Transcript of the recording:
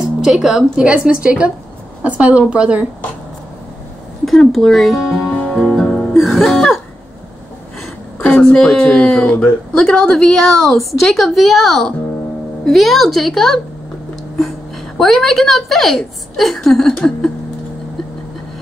Jacob. You guys miss Jacob? That's my little brother. I'm kind of blurry. Chris has to play tuning for a little bit. Look at all the VLs. Jacob VL. VL, Jacob. Why are you making that face?